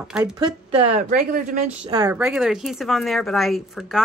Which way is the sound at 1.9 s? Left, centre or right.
Centre.